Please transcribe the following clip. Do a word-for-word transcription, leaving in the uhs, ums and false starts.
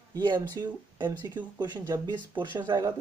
ये M C M C Q का question जब भी इस पोर्शन से आएगा तो।